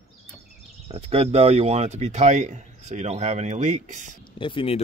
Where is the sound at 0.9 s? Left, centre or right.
Right.